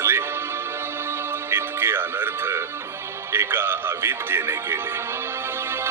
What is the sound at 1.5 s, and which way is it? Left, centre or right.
Speech, right.